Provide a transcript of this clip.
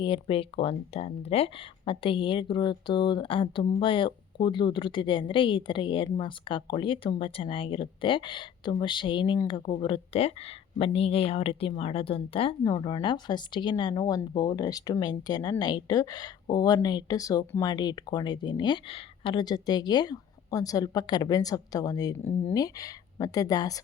Hair ಬೇಕು ಅಂತ ಅಂದರೆ, ಮತ್ತು ಹೇರ್ ಗ್ರೋತು ತುಂಬ ಕೂದಲು ಉದುರುತ್ತಿದೆ ಅಂದರೆ ಈ ಥರ ಹೇರ್ ಮಾಸ್ಕ್ ಹಾಕ್ಕೊಳ್ಳಿ, ತುಂಬ ಚೆನ್ನಾಗಿರುತ್ತೆ, ತುಂಬ ಶೈನಿಂಗಾಗೂ ಬರುತ್ತೆ. ಬನ್ನಿ ಈಗ ಯಾವ ರೀತಿ ಮಾಡೋದು ಅಂತ ನೋಡೋಣ. ಫಸ್ಟಿಗೆ ನಾನು ಒಂದು ಬೌಲಷ್ಟು ಮೆಂತ್ಯನ over night soak ಮಾಡಿ ಇಟ್ಕೊಂಡಿದ್ದೀನಿ. ಅದ್ರ ಜೊತೆಗೆ ಒಂದು ಸ್ವಲ್ಪ ಕರ್ಬೇವಿನ ಸೊಪ್ಪು ತೊಗೊಂಡಿದ್ದೀನಿ, ಮತ್ತು.